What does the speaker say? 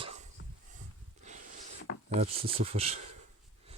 Hepsi sıfır.